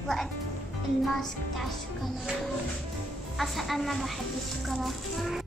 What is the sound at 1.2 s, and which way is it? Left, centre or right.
Speech, centre.